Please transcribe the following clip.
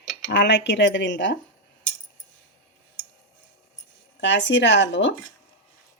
ಹಾಲು ಹಾಕಿರೋದ್ರಿಂದ ಕಾಸಿರೋ ಹಾಲು.